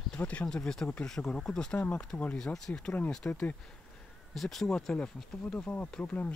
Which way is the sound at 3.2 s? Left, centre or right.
Left.